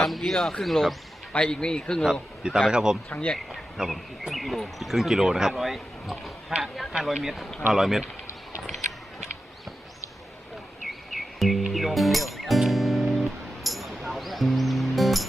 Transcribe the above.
เมื่อกี้ก็ครึ่งโล ครับ ไปอีกนี่อีกครึ่งโล ครับติดตามไปครับผม ทางแยก ครับผม อีกครึ่งกิโล อีกครึ่งกิโลนะครับ 500 เมตร 500 เมตร กิโลเดียว